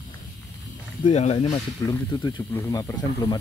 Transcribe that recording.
Itu yang lainnya masih belum, itu 75% belum.